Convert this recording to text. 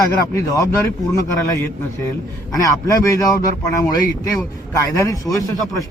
अगर आपली जबाबदारी पूर्ण करायला येत नसेल आणि आपल्या बेजबाबदारपणामुळे इथे कायदा आणि सुव्यवस्थेचा प्रश्न.